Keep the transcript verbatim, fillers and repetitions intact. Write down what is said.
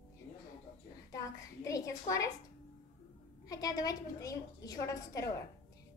Так, третья скорость. Хотя давайте повторим еще раз второе.